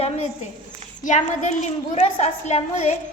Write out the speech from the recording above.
मिळते. यामध्ये लिंबूरस असल्यामुळे.